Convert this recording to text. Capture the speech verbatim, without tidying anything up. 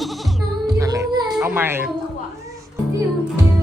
นั่นแหละ เอาใหม่